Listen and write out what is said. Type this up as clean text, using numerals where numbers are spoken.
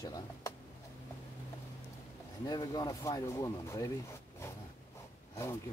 I never gonna find a woman, baby. But I don't give.